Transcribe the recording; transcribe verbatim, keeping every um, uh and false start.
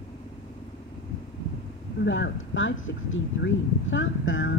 Route five sixty-three, southbound.